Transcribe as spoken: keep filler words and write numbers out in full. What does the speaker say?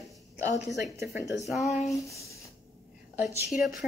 All these like different designs, a cheetah print.